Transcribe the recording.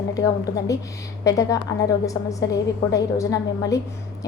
అన్నట్టుగా ఉంటుందండి. పెద్దగా అనారోగ్య సమస్యలు ఏవి కూడా ఈ రోజున మిమ్మల్ని.